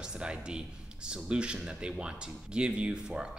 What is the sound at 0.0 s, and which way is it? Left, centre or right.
Speech, centre.